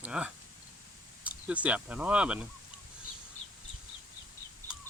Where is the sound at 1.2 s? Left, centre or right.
Centre.